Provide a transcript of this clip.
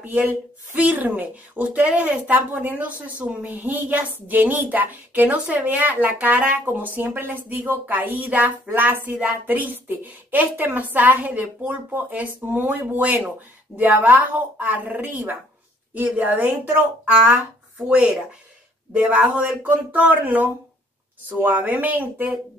Piel firme. Ustedes están poniéndose sus mejillas llenitas, que no se vea la cara, como siempre les digo, caída, flácida, triste. Este masaje de pulpo es muy bueno, de abajo arriba y de adentro afuera. Debajo del contorno, suavemente.